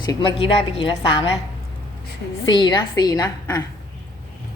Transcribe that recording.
เมื่อกี้ได้ไปกี่ละสามไหม สี่นะสี่นะอ่ะ